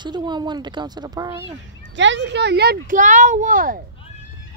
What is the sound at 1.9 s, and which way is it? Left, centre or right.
Speech, right.